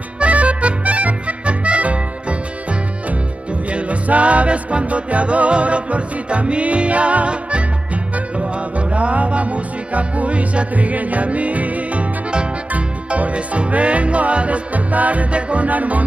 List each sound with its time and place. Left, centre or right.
0.2 s accordion: right
3.7 s music: right